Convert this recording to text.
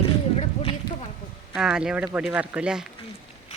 ഇവിടെ പൊടിയൊക്കെ പറക്കും. ആ, അല്ലേ, ഇവിടെ പൊടി പറക്കും അല്ലേ?